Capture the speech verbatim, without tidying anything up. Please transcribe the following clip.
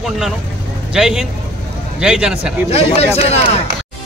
అనుకుంటున్నాను. జై హింద్, జై జనసేన. జై జనసేన.